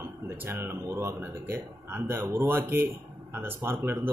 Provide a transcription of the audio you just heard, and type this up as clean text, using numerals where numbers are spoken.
இந்த சேனல் நம்ம உருவாக்குனதுக்கு. அந்த உருவாக்கி அந்த ஸ்பார்க்கிலேருந்து.